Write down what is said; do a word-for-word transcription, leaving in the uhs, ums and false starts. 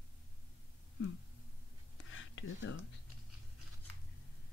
Hmm. Two of those.